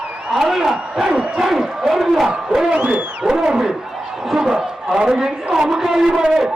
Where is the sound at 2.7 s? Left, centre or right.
Right.